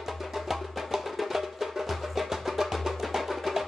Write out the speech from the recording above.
(no speech)